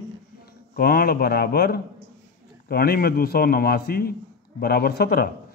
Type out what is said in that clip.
कर्ण बराबर करणी में 289 बराबर 17।